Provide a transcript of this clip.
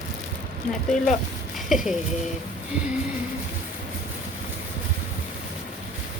Na tulo.